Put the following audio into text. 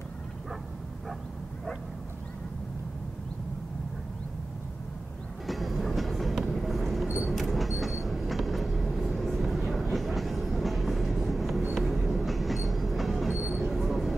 (no speech)